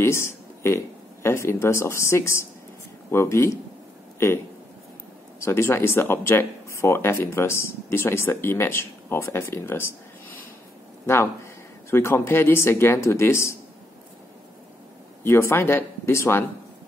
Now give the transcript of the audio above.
Is A. F inverse of 6 will be A. So this one is the object for f inverse. This one is the image of f inverse. Now, so we compare this again to this. You'll find that this one